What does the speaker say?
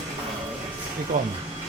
Iko.